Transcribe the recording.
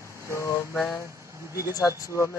तो मैं दीदी के साथ सुबह में।